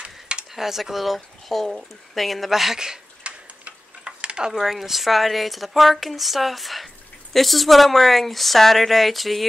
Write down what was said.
It has like a little hole thing in the back. I'll be wearing this Friday to the park and stuff. This is what I'm wearing Saturday to the